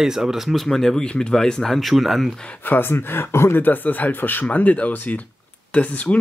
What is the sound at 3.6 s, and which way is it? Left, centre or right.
Speech, left.